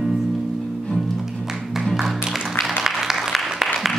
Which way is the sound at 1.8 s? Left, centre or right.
Centre.